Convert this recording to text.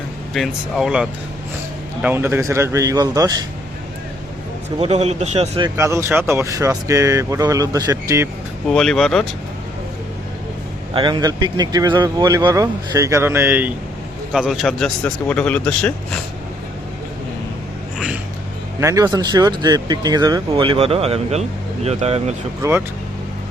Prince আওলাদ ডাউনটা থেকে সেরে আসবে ইগল 10। আজকে পটুয়াখালীর উদ্দেশ্যে আছে কাজল 7। অবশ্য আজকে পটুয়াখালীর উদ্দেশ্যে ট্রিপ পূবালী 12-র। আগামীকাল পিকনিক ট্রিপে যাবে পূবালী 12, সেই কারণে এই কাজল 7 যাচ্ছে আজকে পটুয়াখালীর উদ্দেশ্যে। 90% শিওর যে পিকনিকে যাবে পূবালী 12 আগামীকাল, যেহেতু আগামীকাল শুক্রবার।